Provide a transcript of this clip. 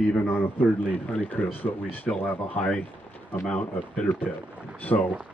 Even on a third leaf Honeycrisp, that we still have a high amount of Bitterpit. So.